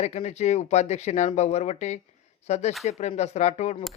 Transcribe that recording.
कार्यकारिणीचे उपाध्यक्ष ज्ञानोबा वरवटे, सदस्य प्रेमदास राठोड, मुख्य.